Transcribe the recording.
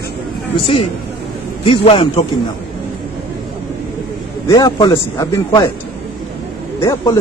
You see, this is why I'm talking now. Their policy, I've been quiet. Their policy.